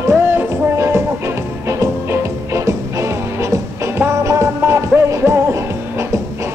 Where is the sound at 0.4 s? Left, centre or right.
Right.